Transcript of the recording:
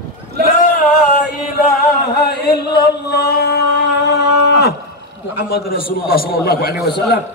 La ilaha illallah Muhammad Rasulullah sallallahu alaihi wasallam.